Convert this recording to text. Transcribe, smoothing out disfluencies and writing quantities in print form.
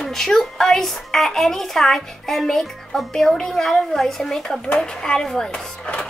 Shoot ice at any time and make a building out of ice and make a bridge out of ice.